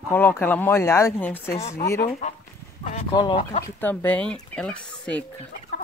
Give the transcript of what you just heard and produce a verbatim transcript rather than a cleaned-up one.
Coloca ela molhada, que nem vocês viram. Coloca aqui também ela seca.